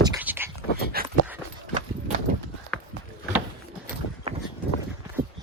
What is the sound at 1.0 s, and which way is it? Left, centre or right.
Dog, right.